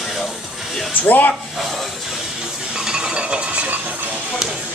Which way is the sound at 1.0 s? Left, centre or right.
Left.